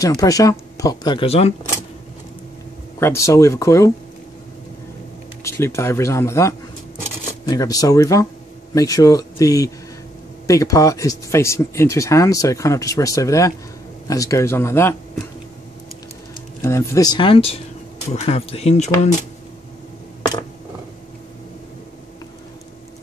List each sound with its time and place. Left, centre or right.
0.0 s speech: centre
3.0 s speech: centre
5.4 s speech: centre
16.6 s speech: centre; by 18.9 s left